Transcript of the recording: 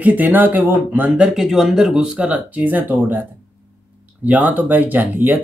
थी ना कि वो मंदिर के जो अंदर घुसकर चीजें तोड़ रहे थे। यहाँ तो भाई जहलियत।